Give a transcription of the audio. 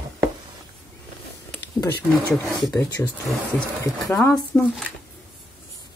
Башмачок себя чувствует здесь прекрасно.